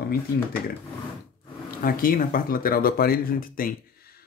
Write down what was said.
Totalmente íntegra. Aqui na parte lateral do aparelho a gente tem